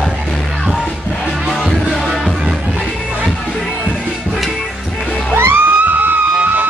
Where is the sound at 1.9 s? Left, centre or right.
Centre.